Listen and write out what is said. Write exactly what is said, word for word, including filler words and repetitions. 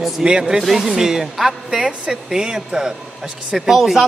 sessenta e três e meio. Até setenta, acho que setenta. Pra usar.